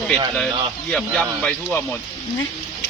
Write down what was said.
เป็ดเลยเหยียบย่ำไปทั่วหมด นะ